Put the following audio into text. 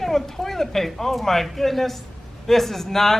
With toilet paper. Oh my goodness. This is not.